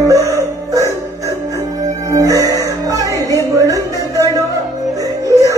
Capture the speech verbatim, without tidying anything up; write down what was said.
Oily म्हणून ते तडवा.